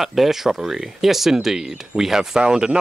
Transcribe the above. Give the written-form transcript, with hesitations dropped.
Their shrubbery. Yes, indeed, we have found another.